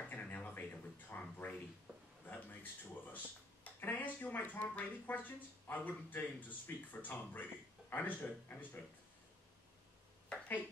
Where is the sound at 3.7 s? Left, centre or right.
Left.